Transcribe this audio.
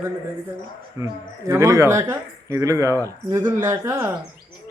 దేనికైనా. అమౌంట్ నిధులు కావాలి. లేక. నిధులు కావాలి. నిధులు లేక.